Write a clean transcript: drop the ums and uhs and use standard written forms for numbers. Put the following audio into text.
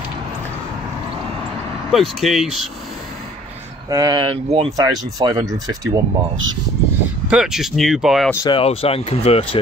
Both keys and 1,551 miles. Purchased new by ourselves and converted.